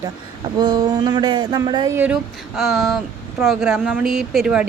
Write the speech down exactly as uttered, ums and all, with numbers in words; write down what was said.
അപ്പോൾ നമ്മുടെ നമ്മുടെ ഈ ഒരു പ്രോഗ്രാം, നമ്മുടെ ഈ പരിപാടി.